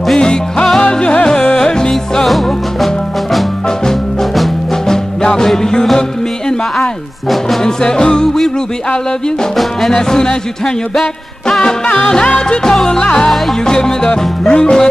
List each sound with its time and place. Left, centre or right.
0.2 s music: centre
2.2 s music: centre
9.6 s music: centre
11.6 s music: centre
12.7 s music: centre